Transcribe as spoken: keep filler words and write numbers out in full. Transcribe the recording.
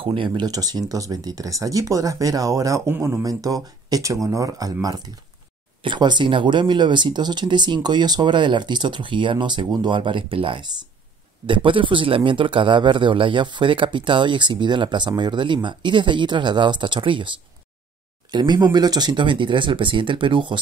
Junio de mil ochocientos veintitrés. Allí podrás ver ahora un monumento hecho en honor al mártir, el cual se inauguró en mil novecientos ochenta y cinco y es obra del artista trujillano Segundo Álvarez Peláez. Después del fusilamiento, el cadáver de Olaya fue decapitado y exhibido en la Plaza Mayor de Lima, y desde allí trasladado hasta Chorrillos. El mismo mil ochocientos veintitrés, el presidente del Perú, José